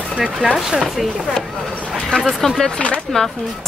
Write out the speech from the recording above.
Na klar, Schatzi. Du kannst das komplett zum Bett machen.